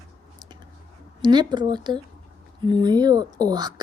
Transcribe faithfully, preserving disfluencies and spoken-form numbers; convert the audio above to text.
Не проти. Ну і ок.